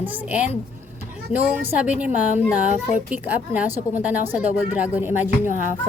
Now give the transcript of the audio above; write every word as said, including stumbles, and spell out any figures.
And nung sabi ni ma'am na for pick up na, so pumunta na ako sa Double Dragon. Imagine nyo ha,